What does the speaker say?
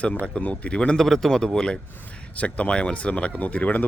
നടക്കുന്നു. തിരുവനന്തപുരത്തും അതുപോലെ ശക്തമായ മത്സരം നടക്കുന്നു. തിരുവനന്തപുരം.